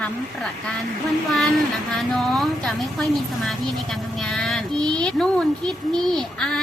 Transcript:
ค้ำประกันวันๆนะคะ น้องจะไม่ค่อยมีสมาธิในการทำงาน คิดนู่นคิดนี่